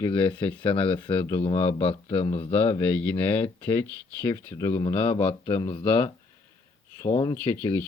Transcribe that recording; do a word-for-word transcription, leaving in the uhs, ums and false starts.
bir ile seksen arası duruma baktığımızda ve yine tek çift durumuna baktığımızda son çekiliş.